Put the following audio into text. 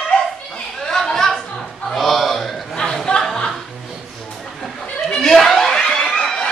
Oh, yeah.